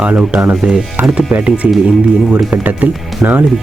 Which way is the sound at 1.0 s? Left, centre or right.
Centre.